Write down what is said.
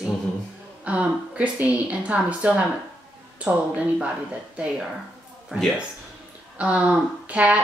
Christy and Tommy still haven't told anybody that they are friends. Yes. Kat.